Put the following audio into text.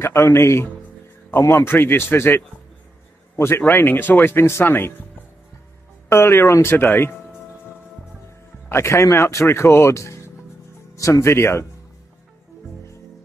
Only on one previous visit was it raining. It's always been sunny. Earlier on today, I came out to record some video.